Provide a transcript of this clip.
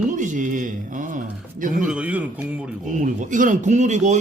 국룰이지. 국물이고 이거는 국물이고. 국물이고 이거는 국물이고.